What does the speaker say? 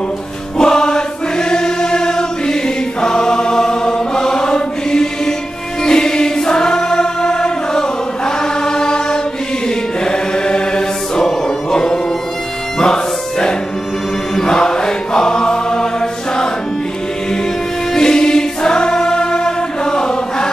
What will become of me? Eternal happiness or woe must then my portion be. Eternal.